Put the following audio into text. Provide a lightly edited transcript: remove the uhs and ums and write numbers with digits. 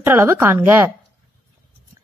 சுற்றளவு காண்க.